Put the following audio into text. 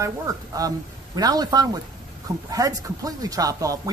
My work. We not only found them with heads completely chopped off, we